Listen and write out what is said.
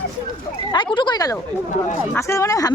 আরে কুটু কই গেল আজকে? মানে।